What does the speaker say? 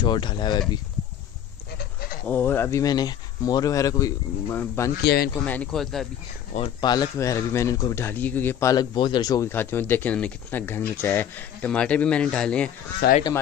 और डाला हुआ है अभी। और अभी मैंने मोर वगैरह को भी बंद किया है, इनको मैं नहीं खोलता अभी। और पालक वगैरह भी मैंने इनको भी डाली है, क्योंकि पालक बहुत ज़्यादा शौक दिखाते हैं। देखें उन्होंने कितना गंद मचाया है। टमाटर भी मैंने डाले हैं, सारे टमाटर।